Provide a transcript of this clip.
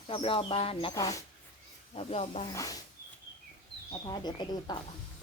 รอบๆบ้านนะคะ รอบๆบ้าน นะคะ เดี๋ยวไปดูต่อ